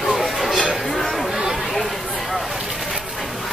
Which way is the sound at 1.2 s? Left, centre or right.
Centre.